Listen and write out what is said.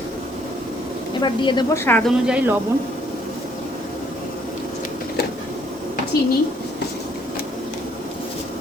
এবার দিয়ে দেবো স্বাদ অনুযায়ী লবণ, চিনি।